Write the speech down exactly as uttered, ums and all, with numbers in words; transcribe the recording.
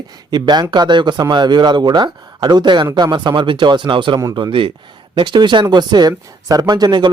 ఈ బ్యాంక్ ఖాతా యొక్క సమ వివరాలు కూడా అడిగితే కనుక మరి సమర్పించవలసిన అవసరం ఉంటుంది. నెక్స్ట్ విషయానికి వస్తే, సర్పంచ్ ఎన్నికలు.